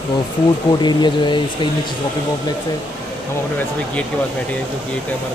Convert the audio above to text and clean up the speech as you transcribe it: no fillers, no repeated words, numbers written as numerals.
तो food court area जो है इसका ही नीचे शॉपिंग कॉम्प्लेक्स है। हम अपने वैसे भी गेट के पास बैठे हैं, जो गेट है हमारा।